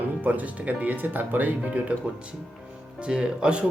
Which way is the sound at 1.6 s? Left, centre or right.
Right.